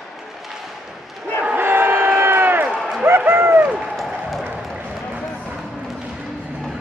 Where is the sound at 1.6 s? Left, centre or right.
Right.